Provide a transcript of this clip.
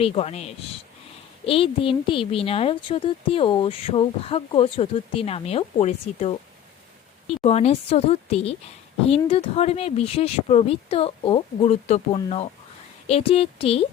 গণেশ। এই দিনটি বিনায়ক চতুর্থী ও সৌভাগ্য চতুর্থী নামেও পরিচিত। গণেশ চতুর্থী হিন্দু ধর্মে বিশেষ পবিত্র ও গুরুত্বপূর্ণ। এটি একটি